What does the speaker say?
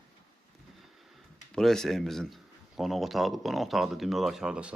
Burası isə evimizin qonaq otağıdır. Qonaq otağı da demək olar ki, hardasa.